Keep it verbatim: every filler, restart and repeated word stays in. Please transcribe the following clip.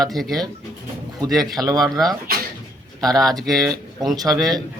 থেকে খুদে খেলোয়াড়রা তারা আজকে পৌঁছাবে।